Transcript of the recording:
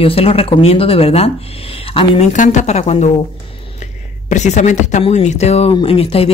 Yo se los recomiendo de verdad. A mí me encanta para cuando precisamente estamos en esta idea.